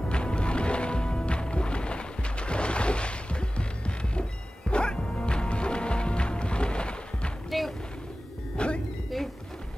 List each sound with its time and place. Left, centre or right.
0.1 s music: left
8.5 s music: left